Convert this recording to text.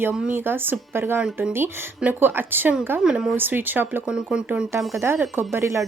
యమ్మీగా సూపర్గా ఉంటుంది. మనకు అచ్చంగా మనము స్వీట్ షాప్లో కొనుక్కుంటూ ఉంటాం కదా కొబ్బరి లడ్డు.